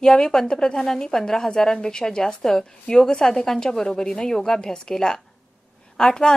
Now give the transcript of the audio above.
यावेळी पंतप्रधानांनी 15,000पेक्षा जास्त योग साधकांच्या बरोबरीनं योगाभ्यास केला. आठवा.